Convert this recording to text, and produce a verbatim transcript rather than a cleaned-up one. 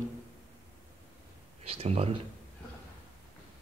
Eu escutei um barulho.